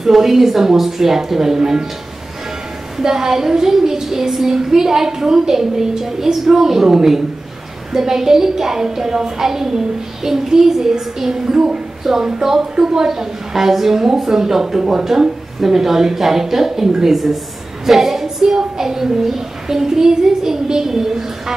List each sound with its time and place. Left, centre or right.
0.0 s a child's voice: centre
3.0 s a child's voice: centre